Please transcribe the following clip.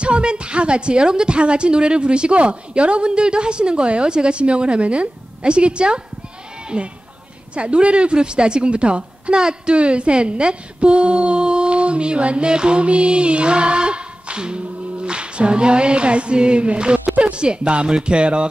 처음엔 다 같이, 여러분들 다 같이 노래를 부르시고 여러분들도 하시는 거예요. 제가 지명을 하면은. 아시겠죠? 네. 자, 노래를 부릅시다. 지금부터. 하나, 둘, 셋, 넷. 봄이 왔네, 봄이 와. 처녀의 가슴에도. 태욱 씨. 나물 캐러.